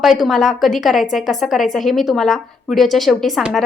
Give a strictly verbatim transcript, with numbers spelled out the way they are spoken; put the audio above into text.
उपाय तुम्हाला कधी करायचा आहे, कसं करायचं हे मी तुम्हाला व्हिडिओच्या शेवटी सांगणार.